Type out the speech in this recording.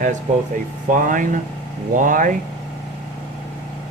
Has both a fine Y.